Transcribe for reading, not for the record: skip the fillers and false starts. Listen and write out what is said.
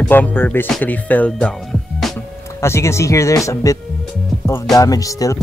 Bumper basically fell down. As you can see here, there's a bit of damage still.